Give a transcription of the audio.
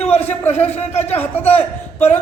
वर्ष प्रशासकाच्या हातात आहे, परंतु.